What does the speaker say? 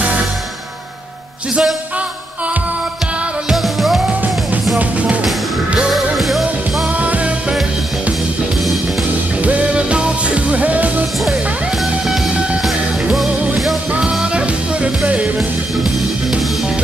She said, daddy, let's roll some more. Roll your money, baby. Baby, don't you hesitate. Roll your money, pretty baby.